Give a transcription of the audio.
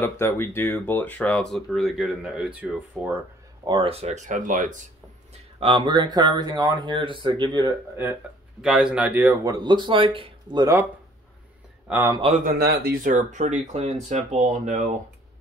That we do. Bullet shrouds look really good in the 0204 RSX headlights. We're going to cut everything on here just to give you guys an idea of what it looks like lit up. Other than that, these are pretty clean and simple. No